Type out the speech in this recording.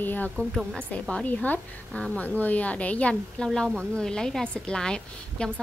Côn trùng nó sẽ bỏ đi hết. Mọi người để dành, lâu lâu mọi người lấy ra xịt lại. Dòng sản